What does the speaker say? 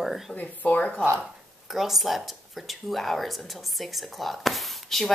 Okay, 4 o'clock. Girl slept for 2 hours until 6 o'clock. She went.